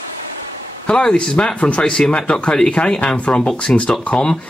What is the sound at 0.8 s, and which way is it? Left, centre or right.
Speech, left.